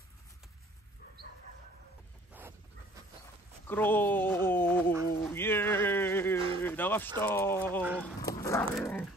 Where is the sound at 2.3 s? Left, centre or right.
Centre.